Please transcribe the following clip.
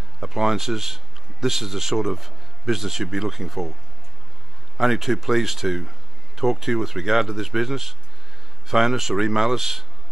Appliances, this is the sort of business you'd be looking for. Only too pleased to talk to you with regard to this business. Phone us or email us.